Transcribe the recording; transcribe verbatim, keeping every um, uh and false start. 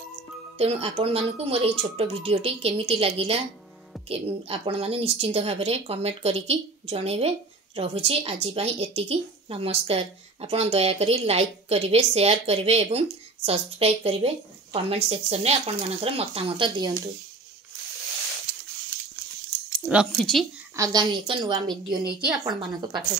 ତେଣୁ ଆପଣମାନଙ୍କୁ ମୋର ଏଇ ଛୋଟ ଭିଡ଼ିଓଟି କେମିତି ଲାଗିଲା, ଆପଣମାନେ ନିଶ୍ଚିନ୍ତ ଭାବରେ କମେଣ୍ଟ କରିକି ଜଣେଇବେ। ରହୁଛି ଆଜି ପାଇଁ ଏତିକି, ନମସ୍କାର। ଆପଣ ଦୟାକରି ଲାଇକ୍ କରିବେ, ସେୟାର କରିବେ ଏବଂ ସବସ୍କ୍ରାଇବ୍ କରିବେ। କମେଣ୍ଟ ସେକ୍ସନରେ ଆପଣମାନଙ୍କର ମତାମତ ଦିଅନ୍ତୁ। ରଖୁଛି, ଆଗାମୀ ଏକ ନୂଆ ଭିଡ଼ିଓ ନେଇକି ଆପଣମାନଙ୍କ ପାଖକୁ।